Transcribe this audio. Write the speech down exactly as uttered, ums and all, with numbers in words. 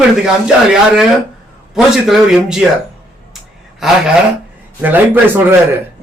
எடுத்து காமிச்சு அதில் யாரு? புரட்சி தலைவர் எம்ஜிஆர். ஆக இந்த லைட் பாய் சொல்றாரு.